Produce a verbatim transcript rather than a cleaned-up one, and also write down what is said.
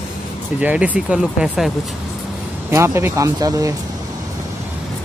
Ji I D C का look ऐसा है कुछ। यहाँ पे भी काम चालू है।